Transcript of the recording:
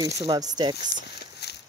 Lisa loves sticks.